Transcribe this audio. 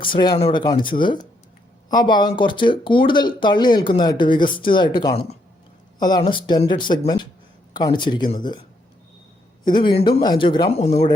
X-ray ആണ് ഇവിടെ കാണിച്ചത്. ആ ഭാഗം കുറച്ച് കൂടുതൽ തള്ളി നിൽക്കുന്നതായിട്ട്, വികസിച്ചതായിട്ട് കാണും. അതാണ് സ്റ്റെൻറ്റഡ് സെഗ്മെൻറ്റ് കാണിച്ചിരിക്കുന്നത്. ഇത് വീണ്ടും ആൻജിയോഗ്രാം ഒന്നുകൂടെ.